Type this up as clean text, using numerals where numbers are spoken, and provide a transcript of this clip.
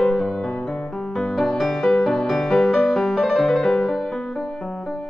(no speech)